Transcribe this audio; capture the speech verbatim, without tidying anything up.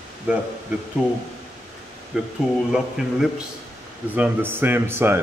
that the two, the two locking lips is on the same side.